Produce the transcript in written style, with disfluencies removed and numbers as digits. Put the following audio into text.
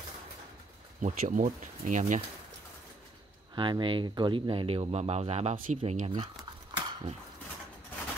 1,1 triệu anh em nhé. Hai clip này đều mà báo giá bao ship rồi anh em nhé. Đấy.